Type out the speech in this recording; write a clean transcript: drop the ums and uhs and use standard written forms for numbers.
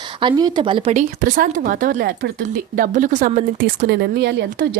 అన్యోన్యత బలపడి ప్రశాంత వాతావరణం ఏర్పడుతుంది. డబ్బులకు సంబంధించి తీసుకునే నిర్ణయాలు ఎంతో